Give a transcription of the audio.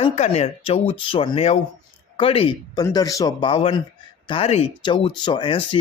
Wankaner 1490, Kadi 1552, Dhari 1480.